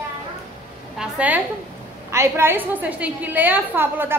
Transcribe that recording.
Tá certo? Aí, para isso, vocês têm que ler a fábula da